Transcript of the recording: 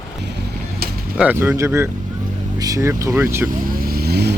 Evet, önce bir şehir turu için.